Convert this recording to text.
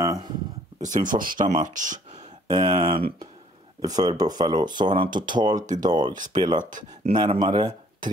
sin första match för Buffalo så har han totalt idag spelat närmare.